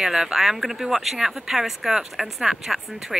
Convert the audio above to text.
I love. I am going to be watching out for periscopes and Snapchats and tweets.